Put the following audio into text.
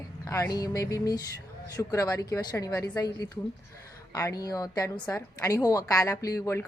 आणि may be मी शुक्रवारी किंवा शनिवारी जाईल इथून आणि त्यानुसार. आणि हो, काल आपली वर्ल्ड